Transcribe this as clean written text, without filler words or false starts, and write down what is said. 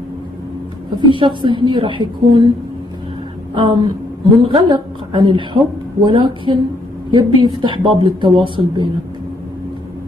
ففي شخص هني راح يكون منغلق عن الحب، ولكن يبي يفتح باب للتواصل بينك.